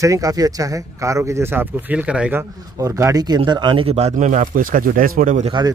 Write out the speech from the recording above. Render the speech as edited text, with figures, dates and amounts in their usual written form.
Steering काफ़ी अच्छा है, कारों के जैसा आपको फील कराएगा। और गाड़ी के अंदर आने के बाद में मैं आपको इसका जो डैशबोर्ड है वो दिखा देता।